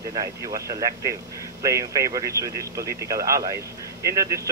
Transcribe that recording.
Denied he was selective, playing favorites with his political allies in the